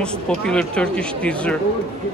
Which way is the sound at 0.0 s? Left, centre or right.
Centre.